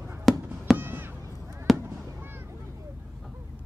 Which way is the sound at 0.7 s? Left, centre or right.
Right.